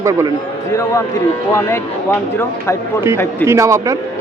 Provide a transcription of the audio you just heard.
একবার বলেন। 01318105453। কি নাম আপনার?